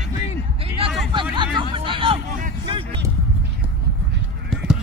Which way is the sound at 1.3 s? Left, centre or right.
Centre.